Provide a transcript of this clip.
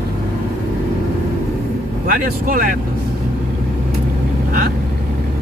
Várias coletas. Tá?